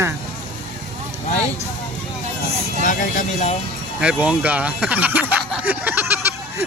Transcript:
Ay? Bagay kami lang. Ay, bongga.